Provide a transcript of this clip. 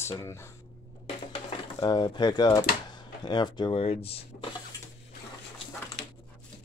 And pick up afterwards.